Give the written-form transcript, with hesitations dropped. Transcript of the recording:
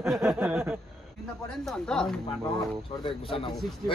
किन्न पर्यो नि त अन्त। छोड्दै गुस्सा नहो।